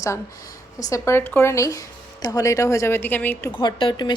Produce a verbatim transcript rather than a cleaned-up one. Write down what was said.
ডান। তো সেপারেট করে নেই, তাহলে এটা হয়ে যাবে। এদিকে আমি একটু ঘরটাও একটু।